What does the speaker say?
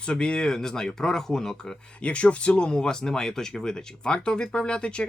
Собі, не знаю, прорахунок. Якщо в цілому у вас немає точки видачі, варто відправляти через.